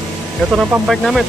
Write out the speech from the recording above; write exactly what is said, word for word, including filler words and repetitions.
Ito na pang bike namin.